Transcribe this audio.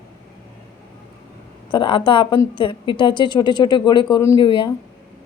तर आता आपण ते पिठाचे छोटे छोटे गोळे करून घेऊया.